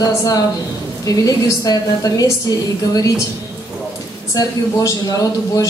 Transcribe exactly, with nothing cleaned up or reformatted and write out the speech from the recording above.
За привилегию стоять на этом месте и говорить Церкви Божьей, народу Божьему.